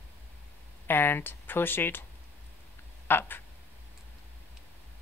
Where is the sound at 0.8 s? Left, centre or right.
Left.